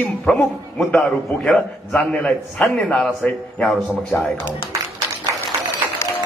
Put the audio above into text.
प्रमुख मुद्दाहरू बोकेर जान्नेलाई छान्ने नारासहित यहाँहरू समक्ष आएका हौँ।